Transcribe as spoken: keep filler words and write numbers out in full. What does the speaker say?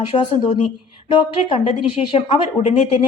ആശ്വാസം തോന്നി. ഡോക്ടറെ കണ്ടതിനു ശേഷം അവർ ഉടനെ തന്നെ.